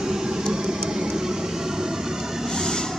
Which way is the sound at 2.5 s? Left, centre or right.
Centre.